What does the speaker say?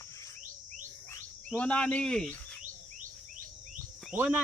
સોનાની. હોના.